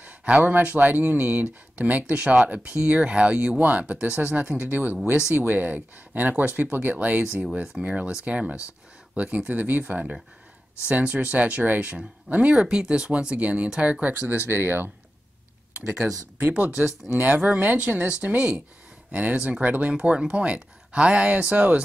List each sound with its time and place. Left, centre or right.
0.0 s speech: right
4.6 s speech: right
12.5 s speech: centre
14.5 s speech: right